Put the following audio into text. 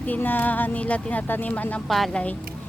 Hindi na nila tinataniman ng palay.